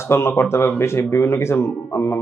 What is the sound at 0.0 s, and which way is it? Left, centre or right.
A man's voice, left.